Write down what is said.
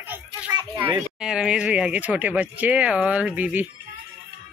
रमेश भैया के छोटे बच्चे और बीवी।